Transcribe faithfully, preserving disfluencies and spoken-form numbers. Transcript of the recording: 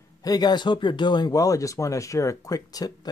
Hey guys, hope you're doing well. I just want to share a quick tip that